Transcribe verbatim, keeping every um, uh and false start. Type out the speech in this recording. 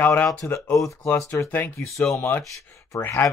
Shout out to the Oath Cluster. Thank you so much for having